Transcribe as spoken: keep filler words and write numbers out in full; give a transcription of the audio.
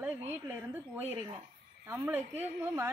வீட்டில் இருந்து போயிருங்க. நம்மளுக்கு.